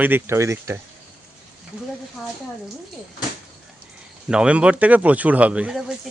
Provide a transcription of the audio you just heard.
ওই দিকটায়। নভেম্বর থেকে প্রচুর হবে।